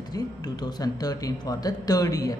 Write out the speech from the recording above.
3 2013 for the third year.